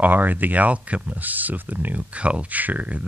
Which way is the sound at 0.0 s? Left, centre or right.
Right.